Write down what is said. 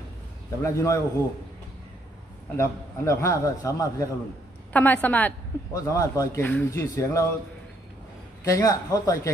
แต่มันอายุน้อยกว่าครู อันดับ 5ก็สามารถพยัคฆ์อรุณ ทำไมสามารถ เพราะสามารถต่อยเก่งมีชื่อเสียงแล้วเก่งอ่ะเขาต่อยเก่ง。